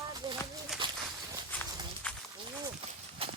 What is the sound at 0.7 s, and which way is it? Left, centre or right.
Speech, centre.